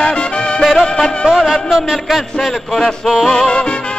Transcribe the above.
Pero pa' todas no me alcanza el corazón.